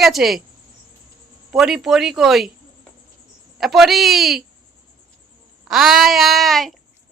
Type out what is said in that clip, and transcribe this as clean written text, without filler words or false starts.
গেছে? পরি, পরি কই? এ পরি, আয় আয়।